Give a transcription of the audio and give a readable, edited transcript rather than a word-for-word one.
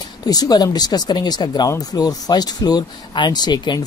तो इसी के बाद हम डिस्कस करेंगे इसका ground floor, first floor and second।